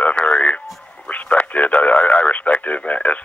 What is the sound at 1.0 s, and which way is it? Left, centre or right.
Speech, left.